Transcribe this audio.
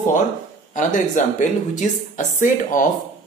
For another example, which is a set of